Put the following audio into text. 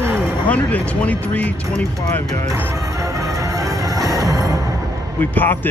123.25, guys. We popped it.